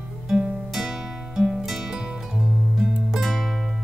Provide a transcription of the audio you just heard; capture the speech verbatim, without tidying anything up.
(no speech)